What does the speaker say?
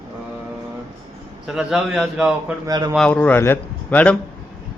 चला जाऊया आज गावाकडं. मॅडम आवरून राहिल्यात. मॅडम.